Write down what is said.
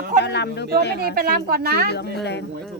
คนตัวไม่ดีไปรำก่อนนะ สีเหลืองแรง